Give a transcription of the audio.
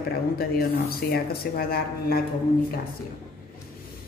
Pregunta de honor, sí, acá se va a dar la comunicación.